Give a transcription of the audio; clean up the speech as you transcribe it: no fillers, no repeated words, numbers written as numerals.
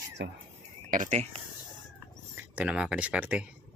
So, diskarte. Ito na mga kadiskarte.